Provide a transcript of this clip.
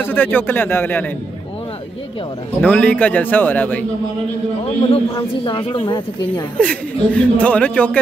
ਤੇ ਚੁੱਕ ਲਿਆਂਦਾ ਅਗਲਿਆਂ ਨੇ। कौन? ये क्या हो रहा है? नून लीग का जलसा हो रहा है भाई। ओ मनु फांसी ला छोड़ो, मैं थे कहीं आया। ਤੁਹਾਨੂੰ ਚੁੱਕ ਕੇ।